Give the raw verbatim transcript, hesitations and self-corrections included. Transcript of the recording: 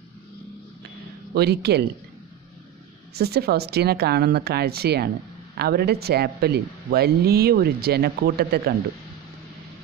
ഒരിക്കൽ sister Faustina കാണുന്ന കാഴ്ചയാണ്, അവരുടെ ചാപ്പലിൽ വലിയ ഒരു ജനക്കൂട്ടത്തെ കണ്ടു.